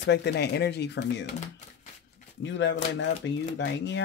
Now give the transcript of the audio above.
Expecting that energy from you. You leveling up and you like, yeah,